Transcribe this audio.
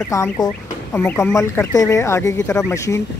काम को मुकम्मल करते हुए आगे की तरफ मशीन।